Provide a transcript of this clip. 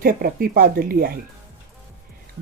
इथे प्रतिपादली आहे.